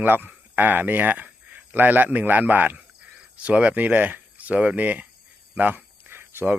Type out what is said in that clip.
ล็อกนี่ฮะ ไร่ละ1 ล้านบาท สวยแบบนี้เลย สวยแบบนี้ เนาะ สวย